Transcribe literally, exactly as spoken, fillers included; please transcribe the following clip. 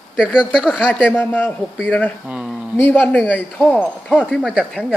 แต่ก็แต่ก็คาใจมามาหกปีแล้วนะ อืม มีวันหนึ่งไอ้ท่อท่อที่มาจากแท้งใหญ่